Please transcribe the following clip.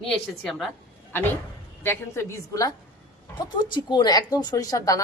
নিয়ে এসেছি আমরা। আমি দেখেন তো বীজগুলা কত চিকন, একদম সরিষার দানা।